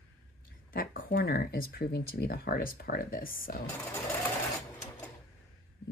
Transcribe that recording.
That corner is proving to be the hardest part of this, so.